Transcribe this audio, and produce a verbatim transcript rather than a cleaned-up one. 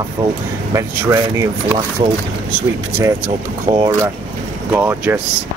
Falafel, Mediterranean falafel, sweet potato pakora, gorgeous.